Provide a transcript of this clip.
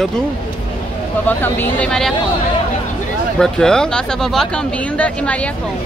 Do Vovó Cambinda e Maria Conga. Como é que é? Nossa vovó Cambinda e Maria Conga.